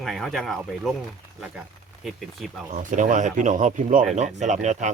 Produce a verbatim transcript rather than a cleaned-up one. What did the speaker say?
ให้เขาจังเอาไปลงแล้วก็เฮ็ดเป็นคลิปเอา อ๋อแสดงว่าให้พี่น้องเฮาพิมพ์รอไว้เนาะสำหรับแนวทาง